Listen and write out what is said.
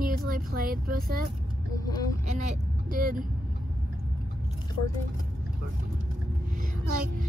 Usually played with it, and it did working. Like.